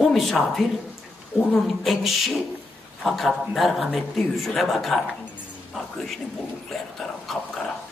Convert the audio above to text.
O misafir onun ekşi fakat merhametli yüzüne bakar. Bakıyor şimdi bulutlu her taraf kapkara.